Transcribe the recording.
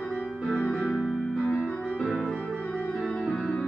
(no speech)